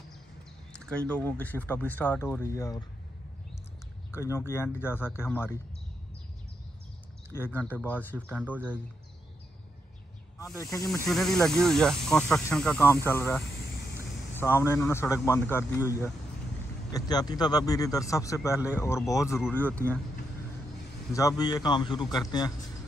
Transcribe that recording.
कई लोगों की शिफ्ट अभी स्टार्ट हो रही है और कईयों की एंड, जैसा कि हमारी 1 घंटे बाद शिफ्ट एंड हो जाएगी। हाँ देखें जी, मशीनरी लगी हुई है, कंस्ट्रक्शन का काम चल रहा है। सामने इन्होंने सड़क बंद कर दी हुई है। एहतियाती तदाबीर इधर सबसे पहले और बहुत ज़रूरी होती हैं जब भी ये काम शुरू करते हैं।